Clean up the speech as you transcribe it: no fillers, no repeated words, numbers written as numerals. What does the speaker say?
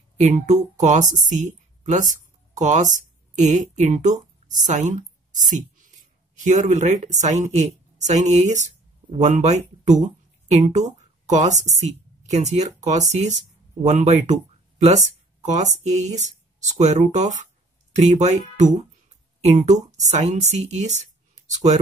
into cos C plus cos A into sin C. Here we'll write sin A. Sin A is 1 by 2 into cos C. You can see here cos C is 1 by 2 plus cos A is square root of 3 by 2 into sin C is square